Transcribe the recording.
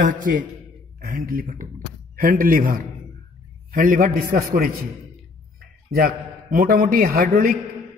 হচ্ছে hand lever discuss করেছি। যাক, মোটামুটি হাইড্রোলিক।